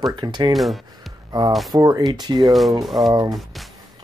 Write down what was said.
Container for ATO.